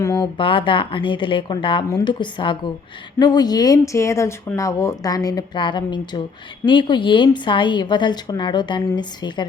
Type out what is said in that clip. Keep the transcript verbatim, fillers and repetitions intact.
బాధ అనేది లేకుండా ముందుకు సాగు. నువ్వు ఏం చేయదలుచుకున్నావో దానిని ప్రారంభించు. నీకు ఏం సాయి ఇవ్వదలుచుకున్నాడో దానిని స్వీకరించు.